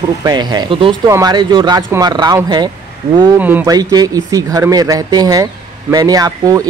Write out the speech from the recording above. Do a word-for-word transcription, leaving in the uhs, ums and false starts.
रुपए है। तो दोस्तों हमारे जो राजकुमार राव हैं वो मुंबई के इसी घर में रहते हैं। मैंने आपको।